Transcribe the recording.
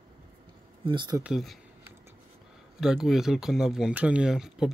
Niestety reaguje tylko na włączenie.